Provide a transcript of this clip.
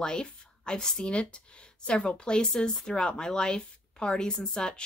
Life. I've seen it several places throughout my life, parties and such.